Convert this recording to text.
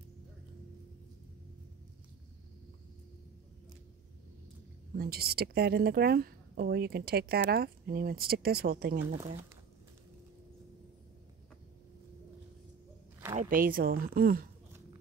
And then just stick that in the ground, or you can take that off and even stick this whole thing in the ground. Thai basil.